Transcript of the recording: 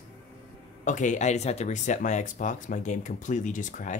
Okay, I just had to reset my Xbox. My game completely just crashed.